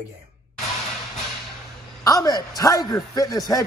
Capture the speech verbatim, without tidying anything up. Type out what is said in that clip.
Game. I'm at Tiger Fitness headquarters.